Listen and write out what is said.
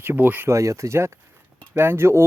Boşluğa yatacak. Bence.